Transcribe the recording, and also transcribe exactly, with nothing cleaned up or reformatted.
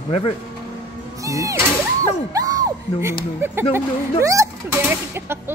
Whenever. No! No, no, no, no, no, no. There it goes.